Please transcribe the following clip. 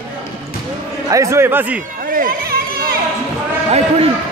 Allez Zoé, vas-y. Allez. Allez Pauline.